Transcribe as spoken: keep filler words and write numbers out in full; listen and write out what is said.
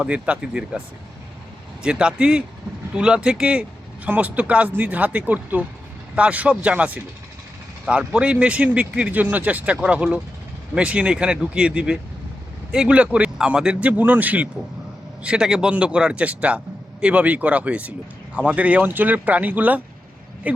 আমাদের তাঁতিদের কাছে। যে তাঁতি তুলা থেকে সমস্ত কাজ নিজ হাতে করত, তার সব জানা ছিল। তারপরেই মেশিন বিক্রির জন্য চেষ্টা করা হলো, মেশিন এখানে ঢুকিয়ে দিবে, এগুলো করে আমাদের যে বুনন শিল্প সেটাকে বন্ধ করার চেষ্টা এভাবেই করা হয়েছিল। আমাদের এই অঞ্চলের প্রাণীগুলা।